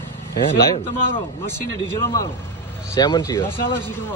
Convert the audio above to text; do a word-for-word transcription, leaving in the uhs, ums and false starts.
હે લાયો. તમારો મશીન ડીઝલ અમારો. સેમન છે. મસાલો છે તમારો.